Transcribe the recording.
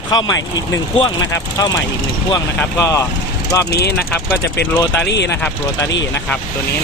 เข้าใหม่อีกหนึ่งพ่วงนะครับ เข้าใหม่อีกหนึ่งพ่วงนะครับ ก็รอบนี้นะครับก็จะเป็นโรตารี่นะครับโรตารี่นะครับตัวนี้